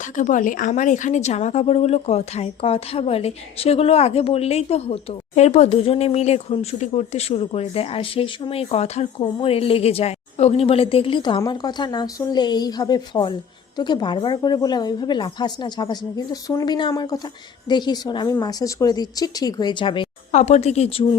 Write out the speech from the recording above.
কথাকে বলে, আমার এখানে জামা কাপড়গুলো কোথায়? কথা বলে, সেগুলো আগে বললেই তো হতো। এরপর দুজনে মিলে খুনসুটি করতে শুরু করে দেয় আর সেই সময় কথার কোমরে লেগে যায়। অগ্নি বলে, দেখলি তো, আমার কথা না শুনলে এই হবে ফল। তোকে বারবার করে বললাম এইভাবে লাফাস না ঝাপাস না, কিন্তু শুনবি না আমার কথা। দেখিস শোন, আমি মাসাজ করে দিচ্ছি, ঠিক হয়ে যাবে। অপরদিকে জুনি।